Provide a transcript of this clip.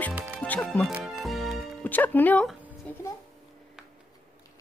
Uçak mı? Uçak mı, ne o? Çekile.